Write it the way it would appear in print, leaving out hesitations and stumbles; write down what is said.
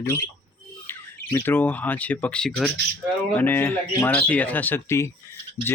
મિત્રો, આ છે પક્ષી ઘર અને મારાથી યથાશક્તિ જે.